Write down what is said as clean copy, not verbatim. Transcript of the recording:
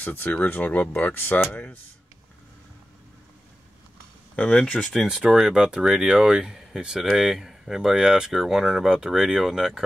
It's the original Glovebox size. I have an interesting story about the radio. He said, hey, anybody ask or wondering about the radio in that car?